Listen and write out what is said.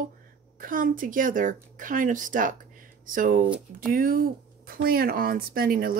come together kind of stuck. So do plan on spending a little.